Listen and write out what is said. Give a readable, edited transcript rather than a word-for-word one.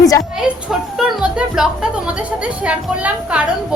ছোট্টর মধ্যে ব্লগটা তোমাদের সাথে শেয়ার করলাম, কারণ।